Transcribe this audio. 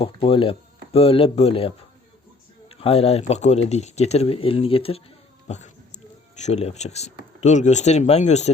Bak böyle yap. Böyle böyle yap. Hayır hayır, bak öyle değil. Getir bir elini getir. Bak. Şöyle yapacaksın. Dur göstereyim, ben göstereyim.